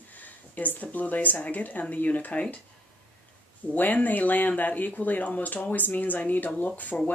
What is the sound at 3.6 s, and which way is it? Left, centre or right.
Speech, left.